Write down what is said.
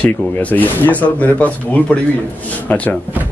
ठीक हो गया, सही है। ये सर मेरे पास वूल पड़ी हुई है। अच्छा।